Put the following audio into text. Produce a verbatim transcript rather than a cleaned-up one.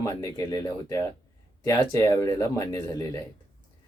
मान्य केलेल्या होत्या, त्याच यावेळेला मान्य झालेल्या आहेत.